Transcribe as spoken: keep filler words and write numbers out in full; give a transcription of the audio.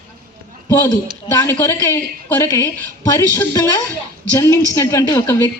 పోదు. దాని కొరకై కొరకై పరిశుద్ధంగా జన్మించినటువంటి ఒక వ్యక్తి.